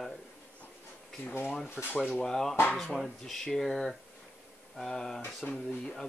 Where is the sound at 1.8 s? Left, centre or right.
Centre.